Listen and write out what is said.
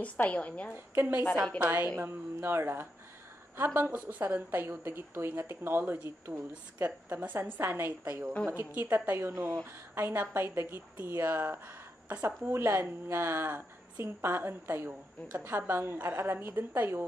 Tayo anya. Ken maysa pay, Ma'am Nora, habang us-usaren tayo dagitoy nga technology tools ket masansanay tayo. Makitkita tayo no ay napay dagiti kasapulan nga singpaen tayo. Ket habang ar-aramiden tayo.